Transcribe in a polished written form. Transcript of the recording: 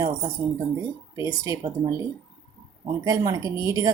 అవకాశం ఉంటుంది, పేస్ట్ అయిపోద్ది. మళ్ళీ వంకాయలు మనకి నీట్గా.